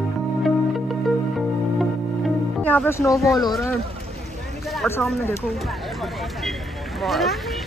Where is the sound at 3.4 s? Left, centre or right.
Centre.